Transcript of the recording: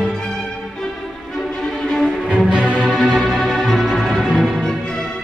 (no speech)